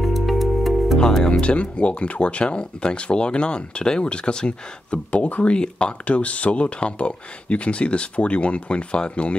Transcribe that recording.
Hi, I'm Tim. Welcome to our channel, and thanks for logging on. Today we're discussing the Bulgari Octo Solotempo. You can see this 41.5mm.